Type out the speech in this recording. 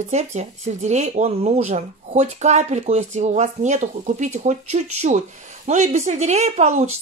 Рецепте сельдерей он нужен. Хоть капельку, если у вас нету, купите хоть чуть-чуть. Ну и без сельдерея получится.